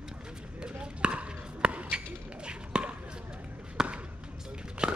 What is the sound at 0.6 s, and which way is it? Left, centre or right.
Chop, right.